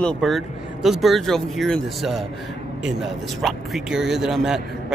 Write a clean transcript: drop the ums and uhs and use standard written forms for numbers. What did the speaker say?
Little bird. Those birds are over here in this Rock Creek area that I'm at.